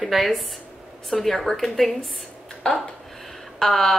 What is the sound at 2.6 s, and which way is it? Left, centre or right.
A woman's voice, centre.